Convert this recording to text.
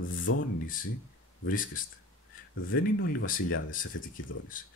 δόνηση βρίσκεστε. Δεν είναι όλοι οι βασιλιάδες σε θετική δόνηση.